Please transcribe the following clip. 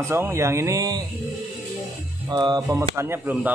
Langsung yang ini pemesannya belum tahu.